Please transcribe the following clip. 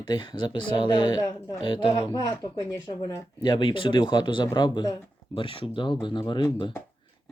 Записали. Да. Этого. Багато, звісно, вона. Я би її б сюди в хату забрав би, борщу б дав би, наварив би.